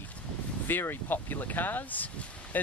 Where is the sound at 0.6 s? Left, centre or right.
Left.